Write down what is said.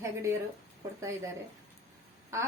ಹೆಗಡೆಯರು ಕೊಡ್ತಾ ಇದ್ದಾರೆ.